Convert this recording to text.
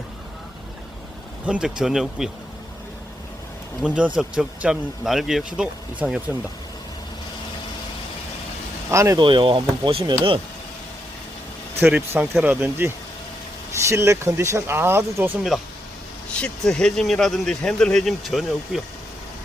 흔적 전혀 없고요. 운전석 적잠 날개 역시도 이상이 없습니다. 안에도요, 한번 보시면은 트립 상태라든지 실내 컨디션 아주 좋습니다. 시트 해짐이라든지 핸들 해짐 전혀 없고요.